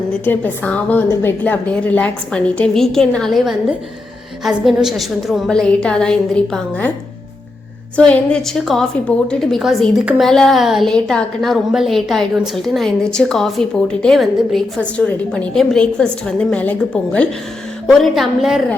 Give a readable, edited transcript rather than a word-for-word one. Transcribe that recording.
வந்துட்டு பேசாமல் வந்து பெட்டில் அப்படியே ரிலாக்ஸ் பண்ணிட்டேன். வீக்கெண்ட்னாலே வந்து ஹஸ்பண்டும் சஷ்வந்த் ரொம்ப லேட்டாக தான் எந்திரிப்பாங்க. ஸோ எந்திரிச்சு காஃபி போட்டுட்டு, because இதுக்கு மேலே லேட் ஆக்குனா ரொம்ப லேட் ஆகிடும்னு சொல்லிட்டு நான் எந்திரிச்சு காஃபி போட்டுகிட்டே வந்து பிரேக்ஃபாஸ்ட்டும் ரெடி பண்ணிட்டேன். பிரேக்ஃபாஸ்ட் வந்து மிளகு பொங்கல், ஒரு டம்ளர்.